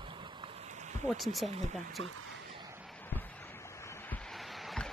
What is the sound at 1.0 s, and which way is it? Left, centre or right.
Speech, centre.